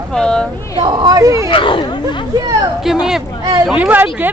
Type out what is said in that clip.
So hard to get. Give me a. You I'm getting.